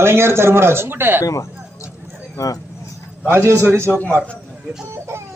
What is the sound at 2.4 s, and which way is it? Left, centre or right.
Speech, left.